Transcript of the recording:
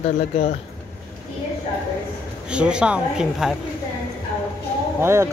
的那个时尚品牌，我也。